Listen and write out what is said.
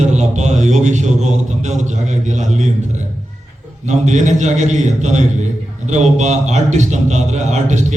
ಅಲ್ಲಪ್ಪ ಯೋಗೇಶ್ ಅವರು, ಅವ್ರ ತಂದೆಯವ್ರ ಜಾಗ ಇದೆಯಲ್ಲ ಅಲ್ಲಿ ಅಂತಾರೆ. ನಮ್ದು ಏನೇ ಜಾಗ ಇರಲಿ, ಎಂತನೇ ಇರಲಿ, ಅಂದ್ರೆ ಒಬ್ಬ ಆರ್ಟಿಸ್ಟ್ ಅಂತ ಆದ್ರೆ ಆರ್ಟಿಸ್ಟ್ಗೆ.